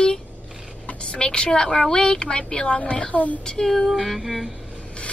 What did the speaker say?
Just make sure that we're awake. Might be a long way home too.